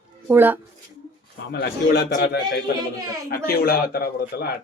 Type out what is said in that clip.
ಹುಳ. ಆಮೇಲೆ ಅಕ್ಕಿ ಹುಳ ತರ ಟೈಪ್ ಅಲ್ಲಿ ಬರುತ್ತೆ, ಅಕ್ಕಿ ಹುಳ ತರ ಬರುತ್ತಲ್ಲ.